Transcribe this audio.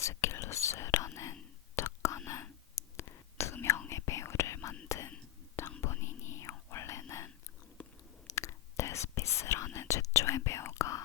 에스킬루스라는 작가는 두 명의 배우를 만든 장본인이에요. 원래는 테스피스라는 최초의 배우가